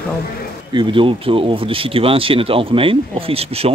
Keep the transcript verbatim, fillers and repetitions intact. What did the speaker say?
U bedoelt over de situatie in het algemeen of iets persoonlijks?